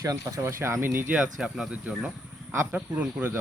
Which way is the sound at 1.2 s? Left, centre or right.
Centre.